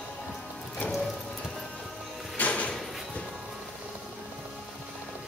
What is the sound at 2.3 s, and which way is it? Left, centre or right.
Music, left.